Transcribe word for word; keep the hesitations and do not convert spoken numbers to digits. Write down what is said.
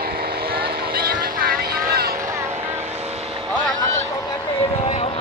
อ๋อทำตรงๆ เอฟ ซี เลยเอา